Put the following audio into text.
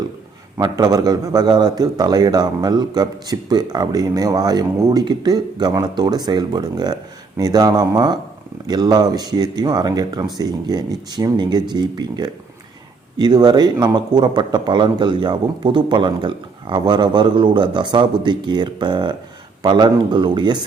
மற்றவர்கள் விவகாரத்தில் தலையிடாமல் கப்சிப்பு அப்படின்னு வாயை மூடிக்கிட்டு கவனத்தோடு செயல்படுங்க. நிதானமாக எல்லா விஷயத்தையும் அரங்கேற்றம் செய்யுங்க. நிச்சயம் நீங்கள் ஜெயிப்பீங்க. இதுவரை நம்ம கூறப்பட்ட பலன்கள் யாவும் பொது பலன்கள். அவரவர்களோட தசாபுத்திக்கு ஏற்ப பலன்களுடைய.